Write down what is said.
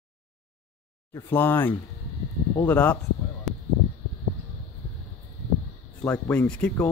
You're flying. Hold it up. It's like wings. Keep going.